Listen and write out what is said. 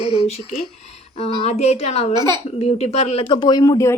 രോഷിക്ക് ആദ്യമായിട്ടാണ് അവൾ ബ്യൂട്ടി പാർലറിലൊക്കെ പോയി മുടി.